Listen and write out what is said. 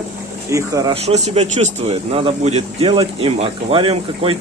И хорошо себя чувствуют. Надо будет делать им аквариум какой-то.